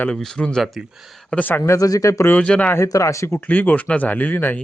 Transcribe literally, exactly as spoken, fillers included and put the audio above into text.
विसरून जातील. आता सांगण्याचं जे काही प्रयोजन आहे, तर अशी कुठलीही घोषणा झालेली नाही.